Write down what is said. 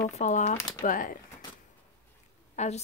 Will fall off, but I was just